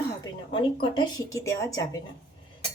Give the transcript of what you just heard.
হবে না, অনেক কটা সিটি দেওয়া যাবে না।